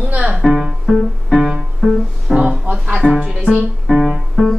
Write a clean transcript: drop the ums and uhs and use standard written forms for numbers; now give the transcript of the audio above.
啊！好，我壓住你先。